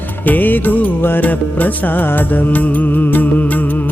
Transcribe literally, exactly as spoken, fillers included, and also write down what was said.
ഏകൂ വരപ്രസാദം.